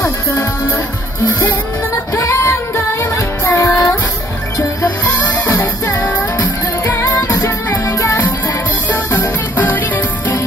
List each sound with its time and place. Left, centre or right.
0.0 s music: left
2.1 s music: left
4.8 s music: left
5.5 s music: left
6.1 s music: left